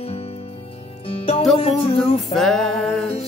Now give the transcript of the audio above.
Don't move too fast.